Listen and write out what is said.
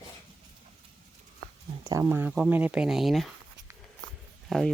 เจ้ามาก็ไม่ได้ไปไหนนะ เราอยู่